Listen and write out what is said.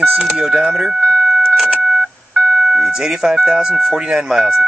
Can see the odometer. Reads 85,049 miles.